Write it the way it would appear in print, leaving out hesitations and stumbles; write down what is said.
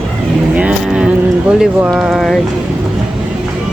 Ayan, Boulevard.